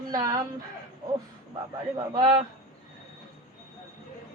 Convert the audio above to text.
নাম, ওহ বাবা রে বাবা।